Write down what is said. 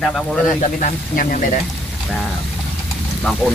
បងប្អូនអើយ ចាំមានបានញ៉ាំញ៉ាំដែរបាទបងប្អូន។